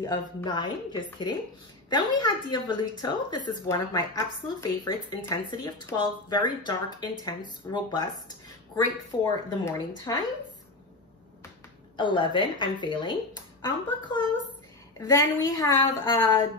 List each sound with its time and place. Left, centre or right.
0.0 s speech: centre
12.0 s speech: centre